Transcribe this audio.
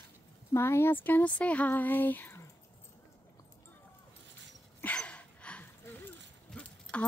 Maya's gonna say hi.